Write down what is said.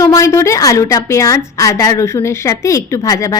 সময় ধরে আলুটা পেঁয়াজ, আদা, রসুনের সাথে একটু ভাজা।